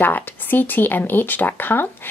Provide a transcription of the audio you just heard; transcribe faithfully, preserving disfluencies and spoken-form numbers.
dot c t m h dot com.